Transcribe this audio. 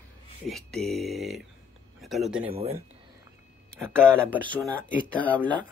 Acá lo tenemos, ¿ven? Acá la persona esta habla.